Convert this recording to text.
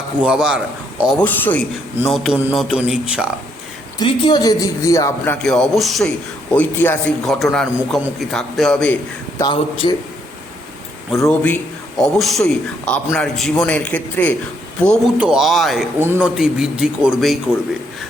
হবার অবশ্যই নতুন নতুন ইচ্ছা। তৃতীয় যে দিক দিয়ে আপনাকে অবশ্যই ঐতিহাসিক ঘটনার মুখোমুখি থাকতে হবে তা হচ্ছে রবি অবশ্যই আপনার জীবনের ক্ষেত্রে প্রভূত আয় উন্নতি বৃদ্ধি করবেই করবে।